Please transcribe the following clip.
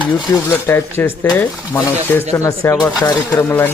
యూట్యూబ్లో టైప్ చేస్తే మనం చేస్తున్న సేవా కార్యక్రమాలన్నీ.